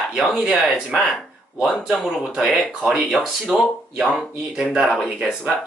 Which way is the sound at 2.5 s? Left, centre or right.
Centre.